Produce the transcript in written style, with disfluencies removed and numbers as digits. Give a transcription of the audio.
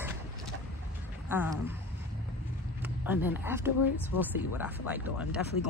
And then afterwards, we'll see what I feel like doing. I'm definitely